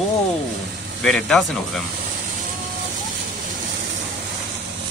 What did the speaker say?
Whoa, there are a dozen of them.